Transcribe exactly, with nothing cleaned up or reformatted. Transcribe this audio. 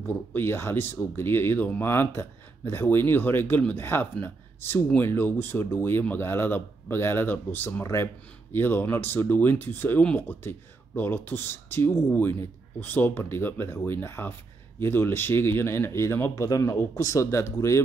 Iyo halis oo geliyo, iyadoo maanta madaxweynihii hore Galmudug Xaafna si weyn loogu soo dhaweeyey magaalada magaalada Dhuusamareeb, iyadoona soo dhaweyntiisu ay u muuqatay dhoolotus tii ugu weyneed uu soo bandhigo madaxweyne Xaaf, iyadoo la sheegayana in ciidamo badanna uu kusoo daadgureeyay.